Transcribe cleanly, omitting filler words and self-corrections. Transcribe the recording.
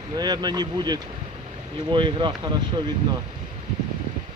Наверное, не будет его игра хорошо видна.